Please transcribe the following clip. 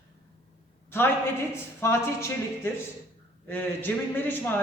Time Edit Fatih Çelik'tir. Cemil Meriç Mahallesi.